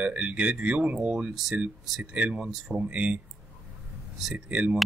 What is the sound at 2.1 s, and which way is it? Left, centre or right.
Speech, right.